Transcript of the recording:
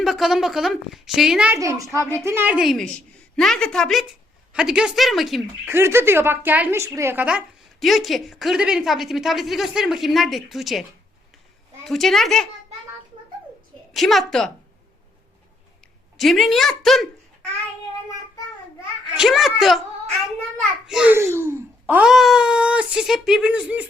Bakalım bakalım şeyi neredeymiş? Tableti neredeymiş? Nerede tablet? Hadi gösterin bakayım. Kırdı diyor bak, gelmiş buraya kadar. Diyor ki kırdı benim tabletimi. Tabletini gösterin bakayım nerede Tuğçe? Tuğçe nerede? Ben atmadım ki. Kim attı? Cemre niye attın? Hayır, ben atlamadım. Kim attı? Annem attı. Aa, siz hep birbirinizin